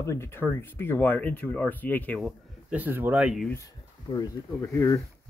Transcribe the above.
Something to turn your speaker wire into an RCA cable. This is what I use. Where is it? Over here.